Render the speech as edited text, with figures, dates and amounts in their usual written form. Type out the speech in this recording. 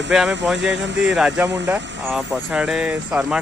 ଏବେ ଆମେ ପହଞ୍ଚି ଯାଇଛନ୍ତି ରାଜାମୁଣ୍ଡା। ପଛଆଡ଼େ ଶର୍ମା।